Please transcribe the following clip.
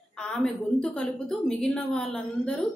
ఆమె గొంతు కలుపుతూ మిగిలిన వాళ్ళందరూ.